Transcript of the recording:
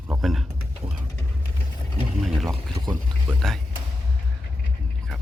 ล็อกไปนะโอ้ย ไม่ล็อกทุกคนเปิดได้ นี่ครับ